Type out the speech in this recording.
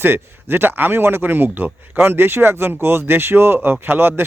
যেটা আমি মনে করি মুগ্ধ। কারণ দেশীয় একজন কোচ, দেশীয় খেলোয়াড়দের।